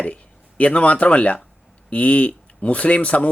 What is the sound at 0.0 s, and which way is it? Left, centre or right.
Speech, left.